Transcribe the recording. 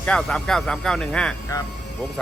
9393915 ครับ วง